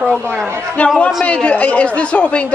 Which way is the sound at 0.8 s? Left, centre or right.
Centre.